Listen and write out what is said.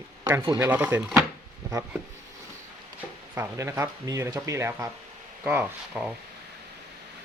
กันฝุ่นได้100%นะครับ ฝากไว้ด้วยนะครับ มีอยู่ใน Shopee แล้วครับ ก็ขอ